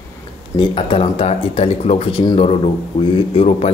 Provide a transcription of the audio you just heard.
Ni Atalanta, Italie club fitinin dɔ de don, u ye Europa.